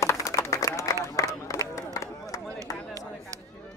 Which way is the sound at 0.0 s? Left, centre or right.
Left.